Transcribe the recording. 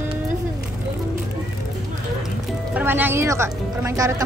Permen yang ini loh, Kak. Permen karet.